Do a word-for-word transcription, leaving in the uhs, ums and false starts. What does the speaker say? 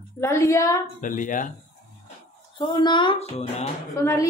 ललिया। ललिया। सोना। सोना। सोनाली।